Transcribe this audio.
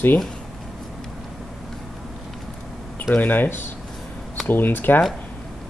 See? It's really nice. It's the lens cap.